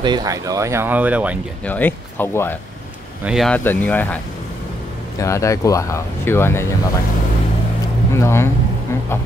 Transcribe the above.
这一台的，我想会不会再晚一点？就跑过来了，我现在等另外一台，等他再过来好，去完再见，拜拜。哦。